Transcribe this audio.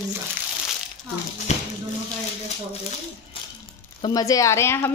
तो मजे आ रहे हैं हमें।